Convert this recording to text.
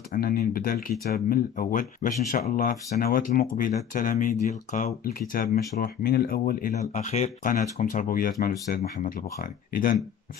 أنني نبدأ الكتاب من الأول باش إن شاء الله في السنوات المقبلة التلاميذ يلقاو الكتاب مشروح من الأول إلى الأخير. قناتكم تربويات مع الأستاذ محمد البخاري. إذا.